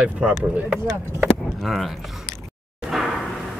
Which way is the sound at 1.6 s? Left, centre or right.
Centre.